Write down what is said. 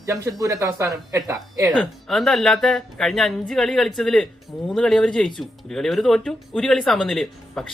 ജംഷഡ്പൂർ എത്രാം സ്ഥാനം? 8, 7. അതെന്താ അല്ലാത്ത? കഴിഞ്ഞ 5 കളി കളിച്ചതില് 3 കളി അവർ ജയിച്ചു, ഒരു കളി അവർ തോറ്റു, ഒരു കളി സമനില. പക്ഷെ